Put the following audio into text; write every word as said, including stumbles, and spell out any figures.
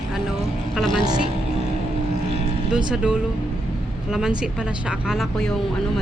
Ano, kalamansi. Doon sa dulo. Kalamansi pala siya. Akala ko yung ano.